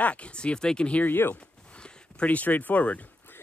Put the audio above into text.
Back, see if they can hear you. Pretty straightforward.